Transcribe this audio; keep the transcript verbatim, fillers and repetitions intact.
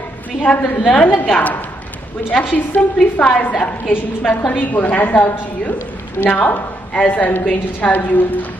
We have the learner guide, which actually simplifies the application, which my colleague will hand out to you now, as I'm going to tell you.